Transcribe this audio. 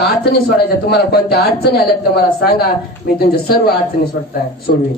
अडचणी सोडायच्या. तुम्हाला कोणत्या अडचणी आल्या तर मला सांगा, मी तुमच्या सर्व अडचणी सोडवीन.